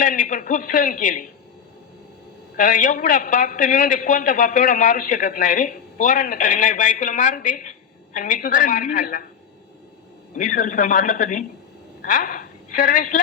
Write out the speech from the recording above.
मुलांनी पण खूप सहन केली, कारण एवढा बाप तर मी म्हणते कोणता बाप एवढा मारू शकत नाही रे पोरांना तरी नाही, बायकोला मारू दे आणि मी तुझा मार खाल्ला. मी सर मारलं कधी? हा सर्वेशला.